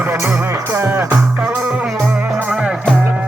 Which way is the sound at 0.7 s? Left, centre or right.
Right.